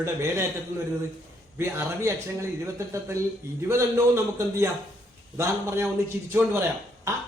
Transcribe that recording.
വേറെ അറ്റത്തുനിന്ന് വരുന്നത്. ഇപ്പൊ ഈ അറബി അക്ഷരങ്ങൾ 28 20 എണ്ണവും നമുക്ക് എന്ത് ചെയ്യാം? ഉദാഹരണം പറഞ്ഞാൽ ഒന്ന് ചിരിച്ചുകൊണ്ട് പറയാം.